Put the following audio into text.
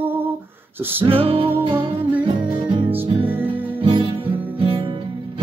So slow on this.